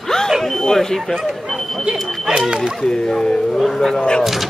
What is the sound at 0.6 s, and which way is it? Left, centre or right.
Speech, centre.